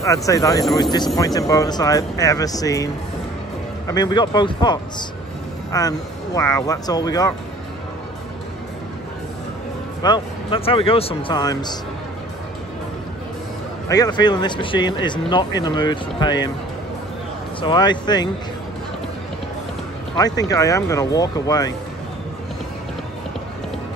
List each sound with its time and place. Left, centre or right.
0.0 s speech: centre
10.0 s speech: centre
13.8 s speech: centre
17.6 s speech: centre
20.3 s speech: centre